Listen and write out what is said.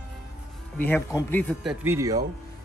We have completed that video.